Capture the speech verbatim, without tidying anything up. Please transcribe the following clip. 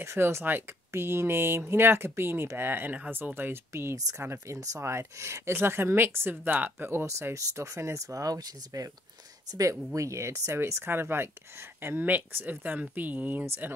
It feels like beanie, you know, like a beanie bear, and it has all those beads kind of inside. It's like a mix of that, but also stuffing as well, which is a bit, it's a bit weird. So it's kind of like a mix of them beans and